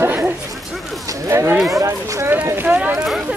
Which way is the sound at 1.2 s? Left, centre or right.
Right.